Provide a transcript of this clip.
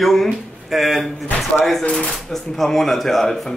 Jungen, die zwei sind erst ein paar Monate alt, von